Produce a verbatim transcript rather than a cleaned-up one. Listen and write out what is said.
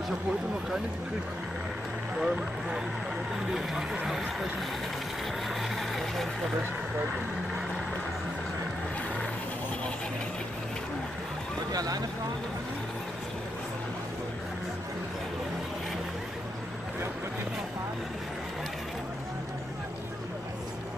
Ich habe heute noch keine gekriegt. Ähm, aber ich werde mit dem Markus mal sprechen, dass wir uns mal welche vorbeibringen. Wollt ihr alleine fahren? Ja, wollt ihr noch fahren?